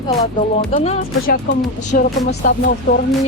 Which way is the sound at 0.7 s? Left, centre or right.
Centre.